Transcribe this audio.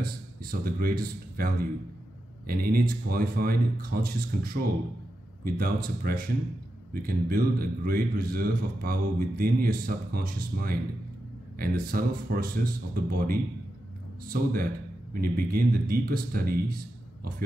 Is of the greatest value, and in its qualified conscious control, without suppression, we can build a great reserve of power within your subconscious mind and the subtle forces of the body, so that when you begin the deeper studies of your